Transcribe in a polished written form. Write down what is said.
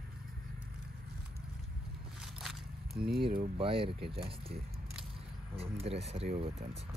ನೀರು ಬಾಯಾರಿಕೆ ಜಾಸ್ತಿ ತಿಂದರೆ ಸರಿ ಹೋಗುತ್ತೆ ಅನ್ಸುತ್ತೆ.